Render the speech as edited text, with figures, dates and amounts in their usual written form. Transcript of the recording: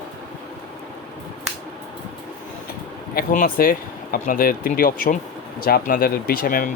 এখন আছে আপনাদের তিনটি অপশন, যা আপনাদের 20 mm।